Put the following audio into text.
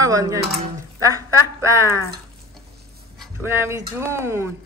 به به به. جون نوید جون.